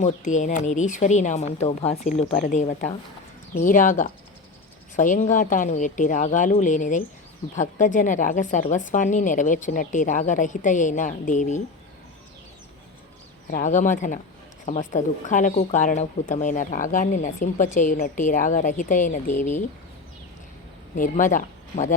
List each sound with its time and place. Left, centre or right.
0.0 s a woman's voice: left
13.5 s speech: left
20.9 s speech: left